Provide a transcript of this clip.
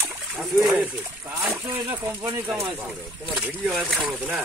কাম তো এটা কোম্পানি কাম আছে। তোমার ভিডিও এত কাম হতো না।